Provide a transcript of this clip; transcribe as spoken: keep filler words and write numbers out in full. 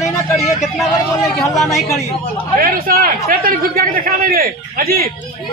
नहीं ना करिए, कितना बार बोले कि हल्ला नहीं करिए। ए रोशन, ए तनी गुटका के दिखा नहीं रे अजीत।